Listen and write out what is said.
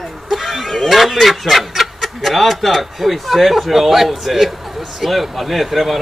Odličan! Kratak koji seče ovde. Pa ne, treba.